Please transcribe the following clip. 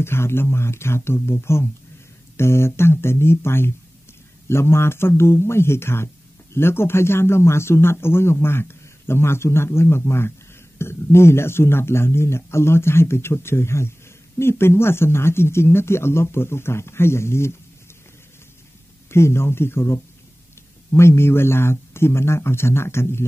ขาดละหมาดขาดตัวบกพร่อง แต่ตั้งแต่นี้ไป ละหมาดฟัรดูไม่ให้ขาดแล้วก็พยายามละหมาดสุนัตเอาไว้มากๆละหมาดสุนัตไว้มากๆนี่แหละสุนัตเหล่านี้แหละอัลลอฮ์จะให้ไปชดเชยให้ นี่เป็นวาสนาจริงๆนะที่อัลลอฮ์เปิดโอกาสให้อย่างนี้ พี่น้องที่เคารพ ไม่มีเวลาที่มานั่งเอาชนะกันอีกแล้ว